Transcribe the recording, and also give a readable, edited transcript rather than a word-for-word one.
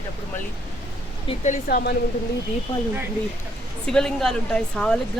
అప్పుడు మళ్ళీ పిత్తలి సామాను ఉంటుంది, దీపాలు ఉంటుంది, శివలింగాలు ఉంటాయి, సాలిగ్రామాలు.